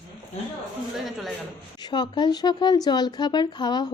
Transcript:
শুনলোই না, চলে গেল। সকাল সকাল জলখাবার খাওয়া।